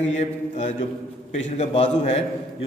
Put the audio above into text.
ये जो पेशेंट का बाजू है ये।